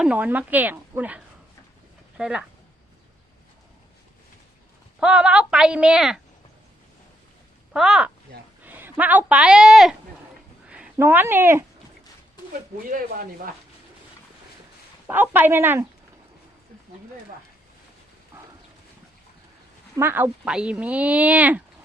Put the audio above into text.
หนอนมาแกล้งกูเนี่ย ใช่ล่ะ พ่อมาเอาไปแม่ พ่อ มาเอาไป หนอนนี่ เป็นปุ๋ยเลยว่านี่วะ มาเอาไปแม่นั่น เป็นปุ๋ยเลยว่ะ มาเอาไปแม่